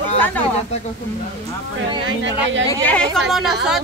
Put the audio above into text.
Ya está acostumbrado. Es que es como nosotros.